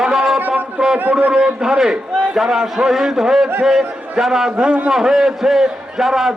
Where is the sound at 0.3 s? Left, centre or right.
Right.